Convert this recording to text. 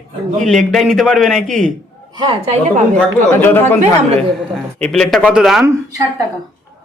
কি লেগটাই নিতে পারবে নাকি? হ্যাঁ, চাইলে পাবে। যতক্ষণ থাকবে। আমরা যতক্ষণ থাকবে। দেবো ততক্ষণ। এই প্লেটটা কত দাম? 60 টাকা।